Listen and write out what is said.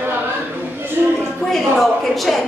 Quello che c'è.